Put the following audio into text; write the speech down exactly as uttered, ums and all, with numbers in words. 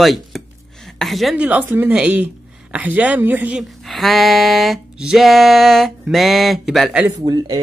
طيب أحجام دي الأصل منها إيه؟ أحجام يحجم حاجة ما، يبقى الألف وال.